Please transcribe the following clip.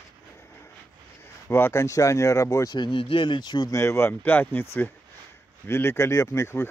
В окончании рабочей недели, чудной вам пятницы, великолепных выходных.